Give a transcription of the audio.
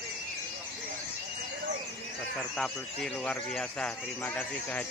Peserta pleci luar biasa. Terima kasih kehadiran.